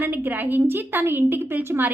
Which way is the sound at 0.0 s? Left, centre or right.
Right.